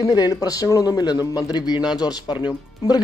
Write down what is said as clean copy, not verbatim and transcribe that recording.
നിലയിൽ പ്രശ്നങ്ങളൊന്നുമില്ലെന്നും മന്ത്രി വീണ ജോർജ് പറഞ്ഞു.